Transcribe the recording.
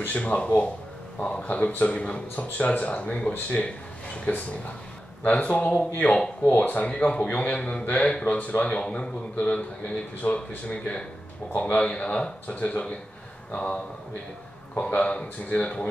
조심하고 가급적이면 섭취하지 않는 것이 좋겠습니다. 난소혹이 없고 장기간 복용했는데 그런 질환이 없는 분들은 당연히 드시는 게 뭐 건강이나 전체적인 우리 건강 증진에 도움이